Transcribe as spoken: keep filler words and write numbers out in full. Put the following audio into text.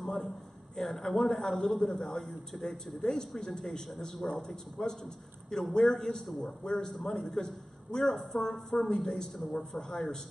Money? And I wanted to add a little bit of value today to today's presentation, and this is where I'll take some questions. You know, where is the work? Where is the money? Because we're a firm, firmly based in the work for hire space.